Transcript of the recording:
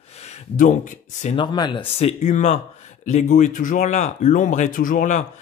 Donc, c'est normal, c'est humain. L'ego est toujours là, l'ombre est toujours là.